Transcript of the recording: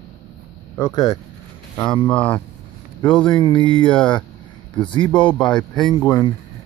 Okay, I'm building the Gazebo by Pengwin.